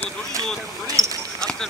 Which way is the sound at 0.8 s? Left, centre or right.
Right.